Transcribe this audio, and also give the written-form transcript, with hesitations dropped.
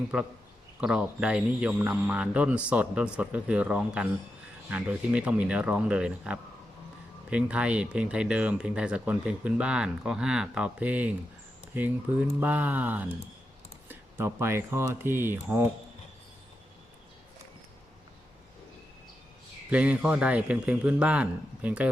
ประกอบใดนิยมนำมาด้นสดด้นสดก็คือร้องกัน โดยที่ไม่ต้องมีเนื้อร้องเลยนะครับ เพลงไทย เพลงไทยเดิม เพลงไทยสากล เพลงพื้นบ้าน ข้อ 5 ตอบเพลง เพลงพื้นบ้าน ต่อไปข้อที่ 6 เพลงในข้อใดเป็นเพลงพื้นบ้าน เพลงใกล้